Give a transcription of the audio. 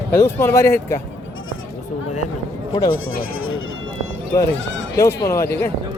काय उस्मानाबादी आहेत का? कुठे आहे उस्मानाबाद? बरं, ते उस्मानाबादी काय?